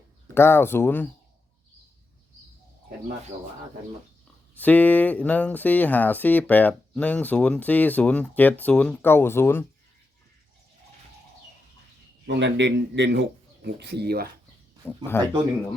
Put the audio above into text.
90 กันมากกว่ากันมาก 41 45 48 10 40 70 90 ตรงนั้นเด่นเด่น6 6 4ว่ะมันไปตัวหนึ่งเหรอ